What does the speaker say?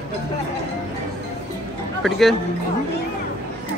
Pretty good.